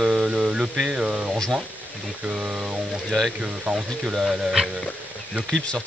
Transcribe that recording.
L'EP en juin, donc on se dirait que, enfin, on se dit que le clip sortira.